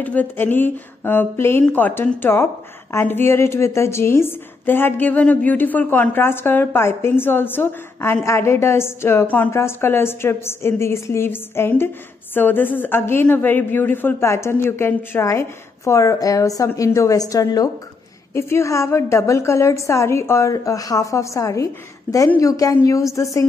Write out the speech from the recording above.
With any plain cotton top and wear it with a jeans. They had given a beautiful contrast color pipings also and added a contrast color strips in the sleeves end. So this is again a very beautiful pattern you can try for some Indo-Western look. If you have a double colored sari or a half of sari, then you can use the single